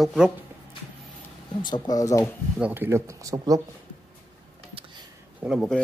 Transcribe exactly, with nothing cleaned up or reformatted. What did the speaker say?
Sốc rốc, sốc uh, dầu, dầu thủy lực, sốc rốc cũng là một cái.